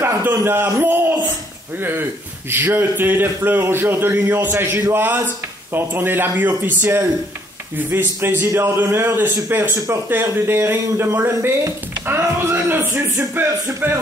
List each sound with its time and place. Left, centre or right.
0.0 s a man's voice: right
2.5 s a man's voice: right